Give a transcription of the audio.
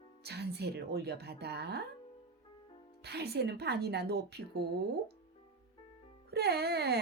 전세를 올려받아. 탈세는 반이나 높이고. 그래.